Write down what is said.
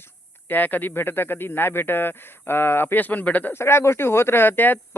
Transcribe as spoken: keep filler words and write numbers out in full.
त्या कधी भेटत, कधी नाही भेटत, अपयश पण भेटत, सगळ्या गोष्टी होत राहत्यात.